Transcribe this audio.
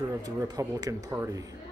Of the Republican Party.